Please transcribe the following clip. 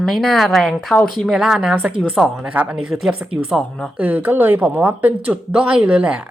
ไม่น่าแรงเท่าคิเมล่าน้ำ skill 2นะครับ อันนี้คือเทียบ skill 2เนาะเออก็เลยผมว่าเป็นจุดด้อยเลยแหละ